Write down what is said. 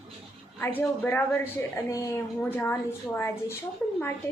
આજે હું બરાબર છે અને હું જવાની છું આજે શોપિંગ માટે.